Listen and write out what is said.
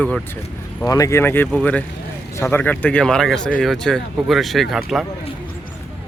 ঘটছে। অনেকে নাকি এই পুকুরে সাঁতার কাটতে গিয়ে মারা গেছে। এই হচ্ছে পুকুরের সেই ঘাটলা।